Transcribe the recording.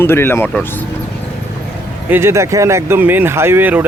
আলহামদুলিল্লাহ মোটরস। এই যে দেখেন একদম মেন হাইওয়ে রোডের।